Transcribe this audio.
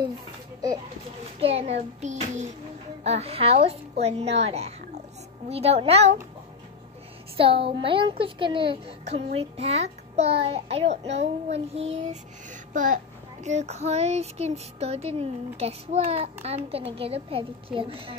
Is it gonna be a house or not a house? We don't know. So my uncle's gonna come right back, but I don't know when he is. But the car is getting started, and guess what? I'm gonna get a pedicure.